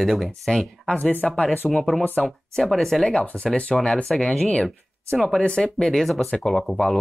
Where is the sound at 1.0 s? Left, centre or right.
Left.